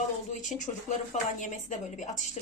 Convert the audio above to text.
Olduğu için çocukların falan yemesi de böyle bir atıştırma.